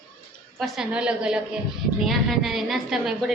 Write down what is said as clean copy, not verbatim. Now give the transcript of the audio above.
પસંદ અલગ અલગ છે. ને આહાના નાસ્તામાં.